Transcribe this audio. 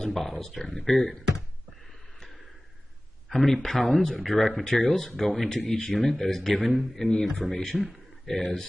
bottles during the period. How many pounds of direct materials go into each unit that is given in the information as